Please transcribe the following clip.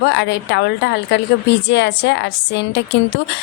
আর এই টাওয়েলটা হালকা হালকা ভিজে আছে, আর সেন্টটা কিন্তু।